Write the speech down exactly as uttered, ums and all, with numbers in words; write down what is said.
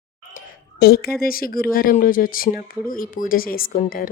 ఏకాదశి గురువారం రోజు వచ్చినప్పుడు ఈ పూజ చేసుకుంటారు.